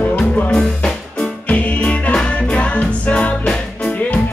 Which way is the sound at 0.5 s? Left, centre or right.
Centre.